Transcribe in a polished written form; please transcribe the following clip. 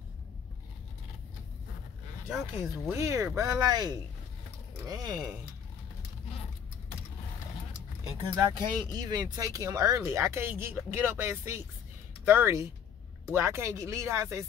Junk is weird, bro. Like, man. And because I can't even take him early. I can't get up at 6:30. Well, I can't leave the house at